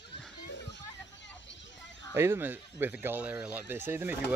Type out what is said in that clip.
Even with a goal area like this, even if you